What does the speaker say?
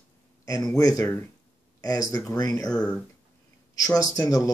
and withered as the green herb. Trust in the Lord.